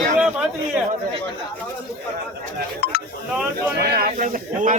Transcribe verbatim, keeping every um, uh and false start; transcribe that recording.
પાંત્રીસ. ત્રણસો ને.